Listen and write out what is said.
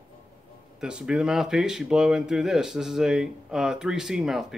This would be the mouthpiece. You blow in through this. This is a 3C mouthpiece.